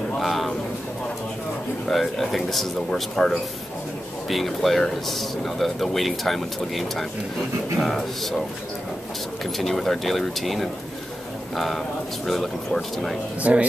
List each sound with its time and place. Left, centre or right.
0.2 s a sound: centre
1.9 s speech: centre
9.4 s speech: centre
13.4 s speech: right